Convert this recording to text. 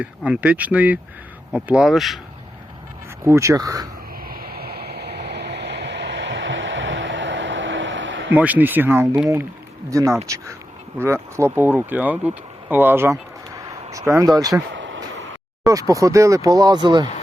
Античної оплавиш в кучах. Мощний сигнал. Думав, динарчик. Уже хлопав руки, а тут лажа. Шукаємо далі. Тож, походили, полазили.